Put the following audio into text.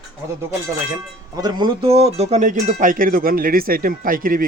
আমাদের দোকানটা দেখেন, আমাদের মূলত দোকানে কিন্তু পাইকারি দোকান, লেডিস আইটেম পাইকারি।